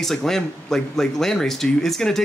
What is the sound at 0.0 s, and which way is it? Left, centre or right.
Speech, centre.